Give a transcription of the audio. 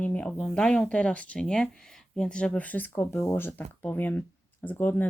Mnie oglądają teraz, czy nie, więc żeby wszystko było, że tak powiem, zgodne.